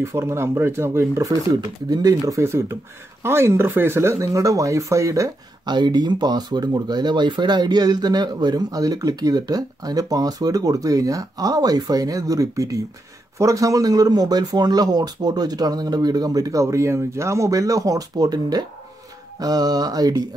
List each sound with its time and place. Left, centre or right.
0.0 s speech: right
2.4 s speech: right
5.7 s speech: right